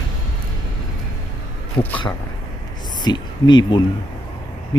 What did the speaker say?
ผู้ข้าสิมีบุญ